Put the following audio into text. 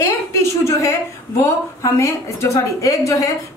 एक टिश्यू जो है वो हमें जो सॉरी एक जो है।